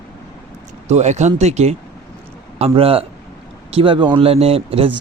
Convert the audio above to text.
তো এখান থেকে আমরা কিভাবে অনলাইনে।